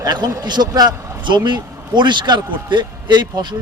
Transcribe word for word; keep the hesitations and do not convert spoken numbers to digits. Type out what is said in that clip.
এখন কৃষকরা জমি পরিষ্কার করতে এই ফসল।